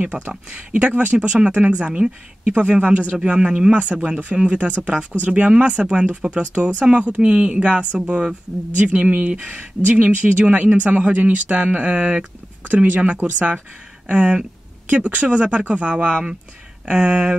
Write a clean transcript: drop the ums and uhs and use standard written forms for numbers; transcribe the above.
Po to. I tak właśnie poszłam na ten egzamin i powiem wam, że zrobiłam na nim masę błędów. Ja mówię teraz o prawku. Zrobiłam masę błędów po prostu. Samochód mi gasł, bo dziwnie mi się jeździło na innym samochodzie niż ten, którym jeździłam na kursach. Krzywo zaparkowałam.